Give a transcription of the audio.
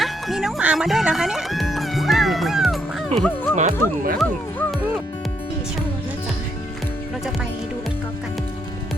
มีน้องหมามาด้วยเหรอคะเนี่ย หมาตุ่นหมาตุ่น ที่เช่ารถนะจ๊ะ เราจะไปดูรถกอล์ฟกัน